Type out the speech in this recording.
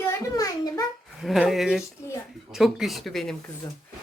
Gördün mü anne bak. Evet. Güçlüyor. Çok güçlü benim kızım.